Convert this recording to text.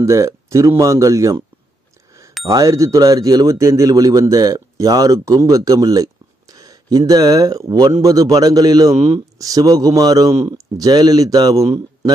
திருமாங்கல்யம், 1975 வெளிவந்த யாருக்கும் வெட்கமில்லை. இந்த 9 படங்களிலும் சிவகுமாரும் ஜெயலலிதாவும்.